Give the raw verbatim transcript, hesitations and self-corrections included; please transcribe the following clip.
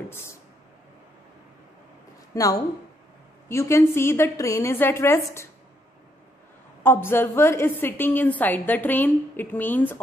Now you can see the train is at rest. Observer is sitting inside the train. It means